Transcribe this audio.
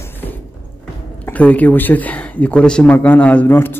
تُہۍ ہیٚکِو وٕچھِتھ، یہِ کوٚر اَسہِ یہِ مکان آز برونٛٹھ۔